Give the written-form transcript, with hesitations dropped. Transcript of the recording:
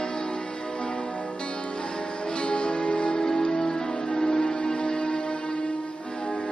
(no speech)